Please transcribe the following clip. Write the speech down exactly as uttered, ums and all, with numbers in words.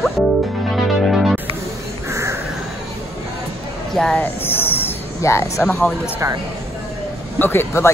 Yes. Yes, I'm a Hollywood star. Okay, but like.